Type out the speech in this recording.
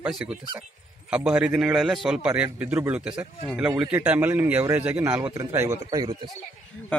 ರೂಪಾಯಿ ಸಿಗುತ್ತೆ ಸರ್. ಹಬ್ಬ ಹರಿದಿನಗಳಲ್ಲೇ ಸ್ವಲ್ಪ ರೇಟ್ ಬಿದ್ದರೂ ಬೀಳುತ್ತೆ ಸರ್. ಇಲ್ಲ ಉಳಿಕೆ ಟೈಮಲ್ಲಿ ನಿಮ್ಗೆ ಎವರೇಜ್ ಆಗಿ 40ರಿಂದ 50 ರೂಪಾಯಿ ಇರುತ್ತೆ ಸರ್.